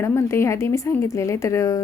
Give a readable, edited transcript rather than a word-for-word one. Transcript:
म्हणते ह्या आधी मी सांगितलेले तर.